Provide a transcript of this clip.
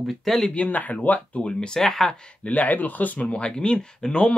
وبالتالي بيمنح الوقت والمساحة للاعبي الخصم المهاجمين ان هم.